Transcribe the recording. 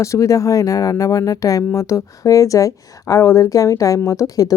অসুবিধা হয় না, রান্নাবান্না টাইম মতো হয়ে যায়, আর ওদেরকে আমি টাইম মতো খেতে।